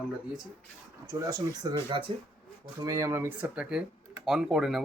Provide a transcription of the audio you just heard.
আমরা দিয়েছি। চলে আসো মিক্সারের কাছে। প্রথমেই আমরা মিক্সারটাকে অন করে নেব।